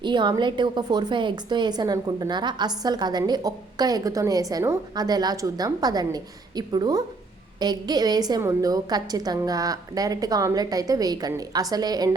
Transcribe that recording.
ఈ ఆమ్లెట్ ఒక 4-5 ఎగ్స్తో వేసాను అనుకుంటున్నారా? అస్సలు కాదండి, ఒక్క ఎగ్తోనే వేసాను. అది ఎలా చూద్దాం పదండి. ఇప్పుడు ఎగ్ వేసే ముందు ఖచ్చితంగా డైరెక్ట్గా ఆమ్లెట్ అయితే వేయకండి. అసలే ఎండ.